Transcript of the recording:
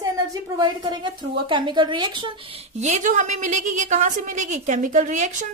Energy provide करेंगे? Through a chemical reaction. ये जो हमें मिलेगी ये कहां से मिलेगी? Chemical reaction.